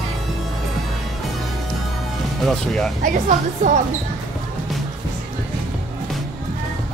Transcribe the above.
What else we got? I just love the song.